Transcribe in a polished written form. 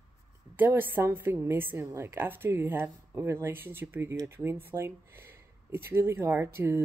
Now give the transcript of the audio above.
There was something missing. Like after you have a relationship with your twin flame, it's really hard to